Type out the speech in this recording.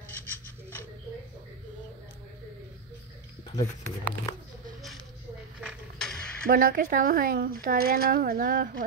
Para que se grabe. Bueno, que estamos en... Todavía no.